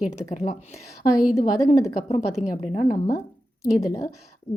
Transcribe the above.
எடுத்துக்கிறலாம். இது வதங்கினதுக்கப்புறம் பார்த்திங்க அப்படின்னா நம்ம இதில்.